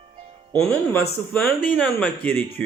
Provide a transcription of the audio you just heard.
Onun vasıflarına da inanmak gerekiyor.